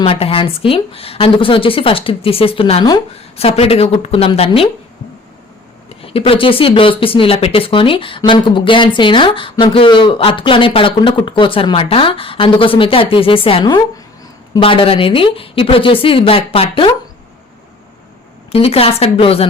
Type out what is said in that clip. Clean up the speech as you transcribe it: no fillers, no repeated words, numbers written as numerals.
అనమాట హ్యాండ్స్కి. అందుకోసం వచ్చేసి ఫస్ట్ తీసేస్తున్నాను, సపరేట్గా కుట్టుకుందాం దాన్ని. ఇప్పుడు వచ్చేసి బ్లౌజ్ పీస్ని ఇలా పెట్టేసుకొని మనకు బుగ్గ హ్యాండ్స్ అయినా మనకు అతుకులు అనేవి పడకుండా కుట్టుకోవచ్చు అనమాట. అందుకోసం అయితే అది తీసేసాను బార్డర్ అనేది. ఇప్పుడు వచ్చేసి ఇది బ్యాక్ పార్ట్, ఇది cross cut blouse.